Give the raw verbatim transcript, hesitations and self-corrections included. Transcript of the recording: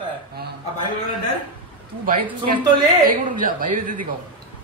हाँ। अब भाई को लग रहा डर। तू भाई तू सुन तो ले। एक मिनट रुक जा भाई, इधर दिखाओ।